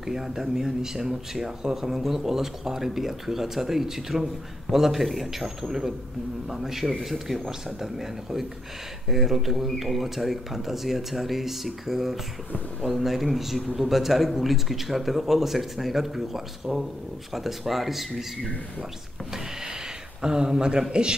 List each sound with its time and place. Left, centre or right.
0.0 s speech: centre
20.2 s speech: centre